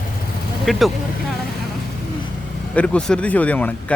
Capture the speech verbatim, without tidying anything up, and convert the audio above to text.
കിട്ടും. ഒരു കുസൃതി ചോദ്യമാണ്.